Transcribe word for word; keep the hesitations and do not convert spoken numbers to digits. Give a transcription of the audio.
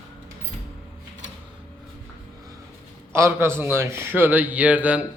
Arkasından şöyle yerden.